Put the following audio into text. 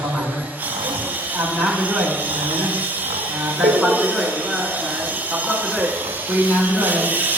ความหมายไหม อาบน้ำไปด้วยอะไรนะ แปรงฟันไปด้วยหรือว่าขับรถไปด้วยคุยงานไปด้วยอะไร